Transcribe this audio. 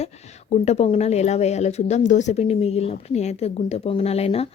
గుంట పొంగనాలు ఎలా వేయాలో చూద్దాం. దోశపిండి మిగిలినప్పుడు నేనైతే గుంట పొంగనాలైనా.